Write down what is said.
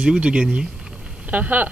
Ou de gagner. Ah ah.